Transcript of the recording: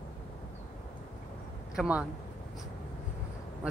Come on.